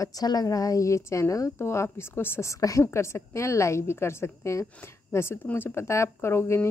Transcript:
अच्छा लग रहा है ये चैनल तो आप इसको सब्सक्राइब कर सकते हैं, लाइक भी कर सकते हैं। वैसे तो मुझे पता है आप करोगे नहीं।